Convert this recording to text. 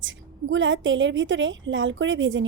গুলা তেলের ভিতরে লাল করে ভেজে।